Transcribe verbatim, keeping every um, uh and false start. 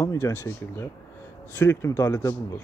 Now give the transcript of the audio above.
Yapamayacağın şekilde sürekli müdahalede bulunur.